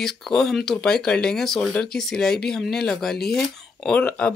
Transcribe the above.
इसको हम तुरपाई कर लेंगे। शोल्डर की सिलाई भी हमने लगा ली है और अब।